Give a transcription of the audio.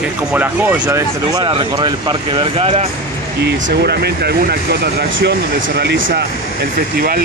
Que es como la joya de este lugar, a recorrer el Parque Vergara y seguramente alguna que otra atracción donde se realiza el Festival.